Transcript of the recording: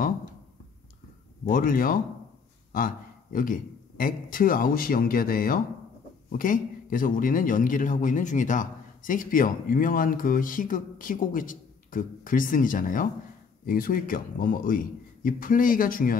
뭐를요? 아, 여기 act out이 연기하다예요. 오케이? 그래서 우리는 연기를 하고 있는 중이다. 셰익스피어, 유명한 그 희곡의 그 글쓴이잖아요. 여기 소유격 뭐뭐의. 이 플레이가 중요한.